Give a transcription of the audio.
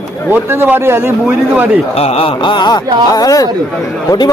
പോത്തെന്ന് പറയും, അല്ലെങ്കിൽ മൂരിന്ന് പറയും. ആ ആ ആ ആ ആ, അതെ. പൊട്ടി.